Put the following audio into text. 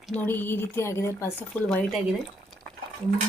ನೋಡಿ, ಈ ರೀತಿ ಆಗಿದೆ pasta, full white ಆಗಿದೆ. ತುಂಬ.